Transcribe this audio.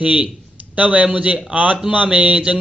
थे। तब वह मुझे आत्मा में।